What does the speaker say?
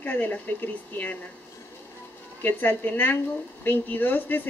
De la fe cristiana. Quetzaltenango, 22 de